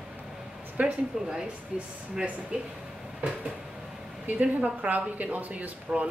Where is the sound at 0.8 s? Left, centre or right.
Right.